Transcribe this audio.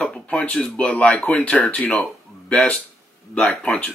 Couple punches, but like Quentin Tarantino, best like punches.